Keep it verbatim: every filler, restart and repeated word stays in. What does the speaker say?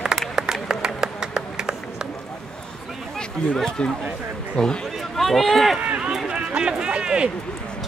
Spiel das Ding ab. Oh. Andere Seite.